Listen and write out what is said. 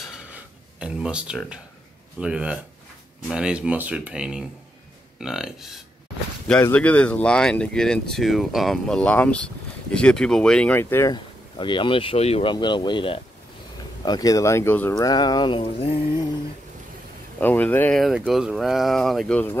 And mustard. Look at that. Mayonnaise mustard painting. Nice. Guys, look at this line to get into Alam's. You see the people waiting right there? Okay, I'm going to show you where I'm going to wait at. Okay, the line goes around over there, over there, that goes around, it goes around.